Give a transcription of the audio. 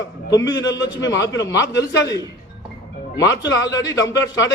9 నెలల నుంచి మేము ఆపినాం. మాకు తెలుసు అది మార్చిలో already dump yard start.